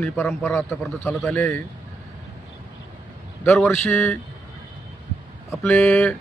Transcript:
ही परंपरा आत्तापर्यंत चालत आली आहे. दरवर्षी आपले.